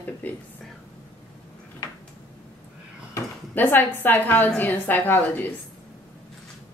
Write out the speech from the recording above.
Therapist. That's like psychology and a psychologist.